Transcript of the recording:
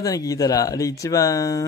に聞いたら、あれ一番